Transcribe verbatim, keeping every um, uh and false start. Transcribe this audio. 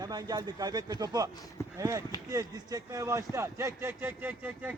Hemen geldi, kaybetme topu. Evet, gitti, diz çekmeye başla. Çek çek çek çek çek çek.